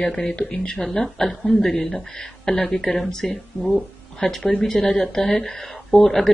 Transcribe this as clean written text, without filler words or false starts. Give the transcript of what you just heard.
करे तो इंशाअल्लाह अल्हम्दुलिल्लाह अल्लाह के करम से वो हज पर भी चला जाता है। और अगर।